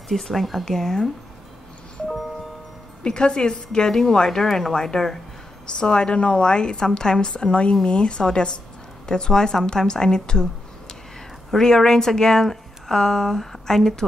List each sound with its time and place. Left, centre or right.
0.1 s speech: centre
3.0 s a woman's voice: left
5.8 s a woman's voice: left
11.5 s a woman's voice: centre